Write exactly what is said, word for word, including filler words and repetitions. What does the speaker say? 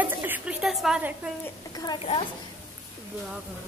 Jetzt spricht das Wort korrekt aus. Burger.